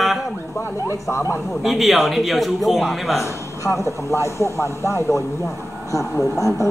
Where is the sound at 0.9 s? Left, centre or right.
Left.